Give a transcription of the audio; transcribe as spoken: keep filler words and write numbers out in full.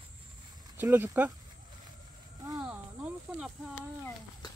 찔러줄까? 어, 너무 손 아파.